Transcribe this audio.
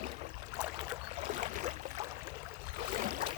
(no speech)